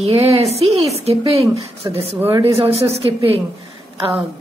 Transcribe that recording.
Yes, see, he's skipping. So this word is also skipping. A